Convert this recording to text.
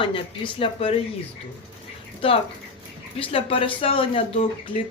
Після переїзду. Так, після переселення до